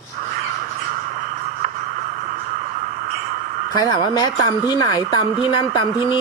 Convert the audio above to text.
ใครถามว่าแม่ตำที่ไหนตำที่นั่นตำที่นี่